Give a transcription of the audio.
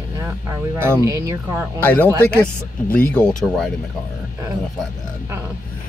Now, are we riding in your car on I don't think it's legal to ride in the car on a flatbed. Oh.